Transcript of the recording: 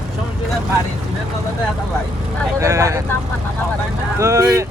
Toi